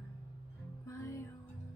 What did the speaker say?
My own.